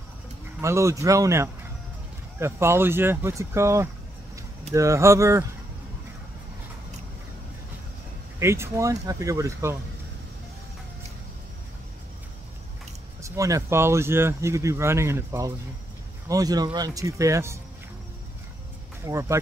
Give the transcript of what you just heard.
My little drone out that follows you. What's it called? The Hover H1? I forget what it's called. It's one that follows you. You could be running and it follows you. As long as you don't run too fast or a bike.